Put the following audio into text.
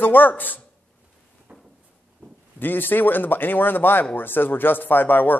The works? Do you see anywhere in the Bible where it says we're justified by works?